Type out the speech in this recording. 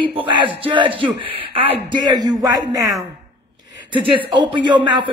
People has judged you. I dare you right now to just open your mouth.